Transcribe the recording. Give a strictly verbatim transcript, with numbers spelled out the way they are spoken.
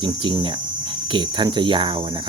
จริงๆเนี่ยเกศท่านจะยาวนะครับ